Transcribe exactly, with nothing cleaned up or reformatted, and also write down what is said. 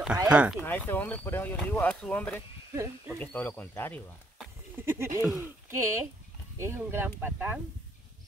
Ajá. A ese hombre, por eso yo le digo a su hombre, porque es todo lo contrario, va. Que es un gran patán.